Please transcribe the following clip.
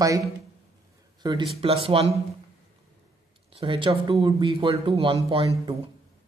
Pi, so it is plus 1. So h of 2 would be equal to 1.2.